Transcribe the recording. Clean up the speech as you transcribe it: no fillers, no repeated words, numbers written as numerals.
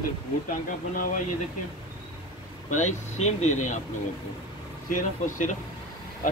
वो टांका बना हुआ है, ये देखें, प्राइस सेम दे रहे हैं आप लोगों को, सिर्फ और सिर्फ।